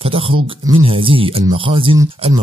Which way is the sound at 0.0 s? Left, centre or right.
Centre.